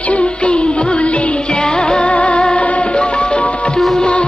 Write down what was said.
চুপি বলে যায়। তোমার।